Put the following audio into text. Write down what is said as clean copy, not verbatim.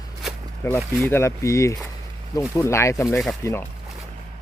แต่ละปีแต่ละปี ลงทุนหลายสำเลยครับพี่น้อง